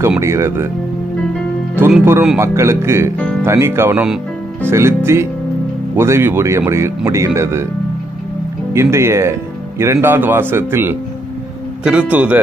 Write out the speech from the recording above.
முடிகிறது. துன்புறும் மக்களுக்கு தனி கவனம் செலுத்தி உதவி புரிய முடிகின்றது. இன்றைய இரண்டாவது வாசகத்தில் திருத்தூதர்.